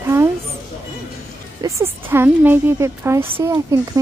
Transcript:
This is 10, maybe a bit pricey. I think.